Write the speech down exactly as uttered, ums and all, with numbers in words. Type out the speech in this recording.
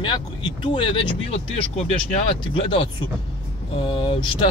Jako, i tu je već bilo teško objašnjavati gledaocu uh, šta.